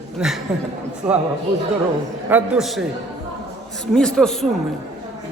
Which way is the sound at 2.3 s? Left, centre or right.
Centre.